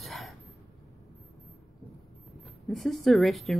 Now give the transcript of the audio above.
This is the Reston